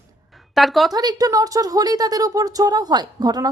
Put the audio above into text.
তার কথার একটু নড়চড় হলেই তাদের উপর চড়াও হয়। ঘটনা।